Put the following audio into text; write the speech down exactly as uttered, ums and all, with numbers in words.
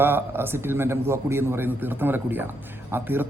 Settlement മുതുവാക്കുടി എന്ന് പറയുന്നത് തീർത്ഥമലക്കുടിയാണ്. ആ തീർത്ഥ.